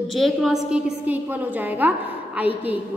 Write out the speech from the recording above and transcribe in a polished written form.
जे cross के किसके equal हो जाएगा, आई के इक्वल।